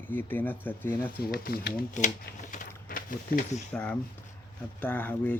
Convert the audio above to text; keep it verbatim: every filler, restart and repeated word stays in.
เอเตนะสัจเจนะสุวัติโหนตุ บทที่สิบสาม อัตตาหเว